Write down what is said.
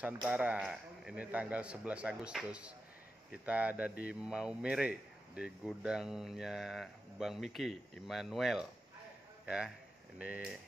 Nusantara. Ini tanggal 11 Agustus. Kita ada di Maumere, di gudangnya Bang Miki Immanuel. Ya, ini.